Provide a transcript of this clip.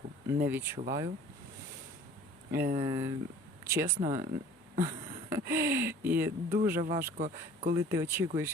Не відчуваю. Чесно, і дуже важко, коли ти очікуєш.